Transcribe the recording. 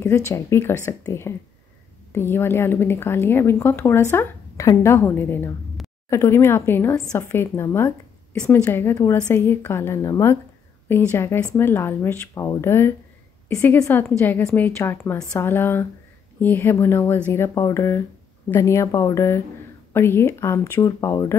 से चेक भी कर सकते हैं। तो ये वाले आलू भी निकाल लिए। अब इनको आप थोड़ा सा ठंडा होने देना। कटोरी में आप लेना सफ़ेद नमक, इसमें जाएगा थोड़ा सा ये काला नमक, वही जाएगा इसमें लाल मिर्च पाउडर, इसी के साथ में जाएगा इसमें ये चाट मसाला, ये है भुना हुआ ज़ीरा पाउडर, धनिया पाउडर और ये आमचूर पाउडर।